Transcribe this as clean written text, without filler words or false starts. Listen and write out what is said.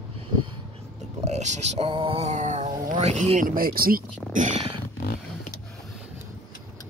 The glasses are right here in the back seat.